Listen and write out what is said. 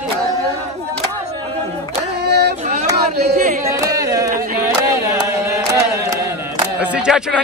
እስቲ እጃችሁን።